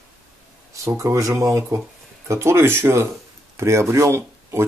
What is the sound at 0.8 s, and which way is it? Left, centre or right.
Speech, right.